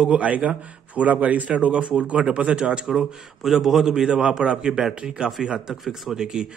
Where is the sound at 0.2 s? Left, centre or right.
Right.